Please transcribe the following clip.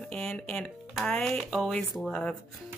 In, and I always love